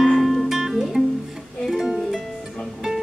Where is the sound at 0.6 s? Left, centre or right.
Centre.